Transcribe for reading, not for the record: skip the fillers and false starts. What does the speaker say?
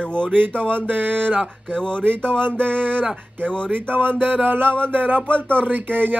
Qué bonita bandera, qué bonita bandera, qué bonita bandera, la bandera puertorriqueña.